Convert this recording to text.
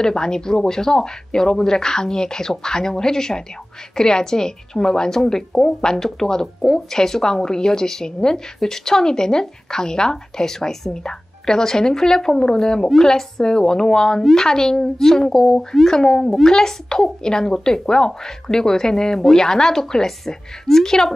많이 물어보셔서 여러분들의 강의에 계속 반영을 해주셔야 돼요. 그래야지 정말 완성도 있고 만족도가 높고 재수강으로 이어질 수 있는 추천이 되는 강의가 될 수가 있습니다. 그래서 재능 플랫폼으로는 뭐 클래스 101, 타링, 숨고, 크몽, 뭐 클래스톡이라는 것도 있고요. 그리고 요새는 뭐 야나두 클래스, 스킬업.